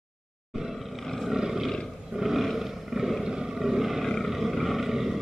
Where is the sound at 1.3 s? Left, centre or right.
Centre.